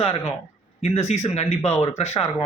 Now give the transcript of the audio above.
இருக்கும். இந்த சீசன் கண்டிப்பாக ஒரு ஃப்ரெஷ்ஷாக இருக்கும்.